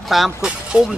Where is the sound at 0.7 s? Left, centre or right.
Centre.